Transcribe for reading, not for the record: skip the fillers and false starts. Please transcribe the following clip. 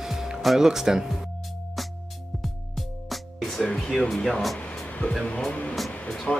how it looks then. So here we are, put them on the tight.